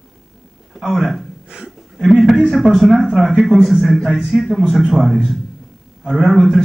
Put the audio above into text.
Ahora, en mi experiencia personal trabajé con 67 homosexuales a lo largo de 3